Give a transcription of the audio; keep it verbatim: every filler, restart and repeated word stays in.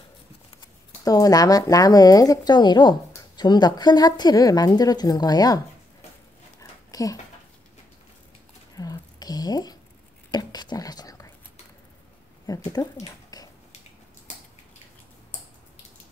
또 남아, 남은 색종이로 좀 더 큰 하트를 만들어 주는 거예요. 이렇게, 이렇게, 이렇게 잘라주는 거예요. 여기도 이렇게.